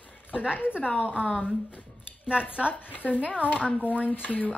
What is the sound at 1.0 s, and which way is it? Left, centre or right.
Speech, right.